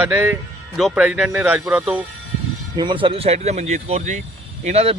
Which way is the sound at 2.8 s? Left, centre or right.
Centre.